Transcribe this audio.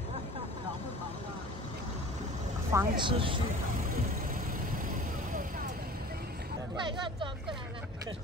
防秩序。快转过来了。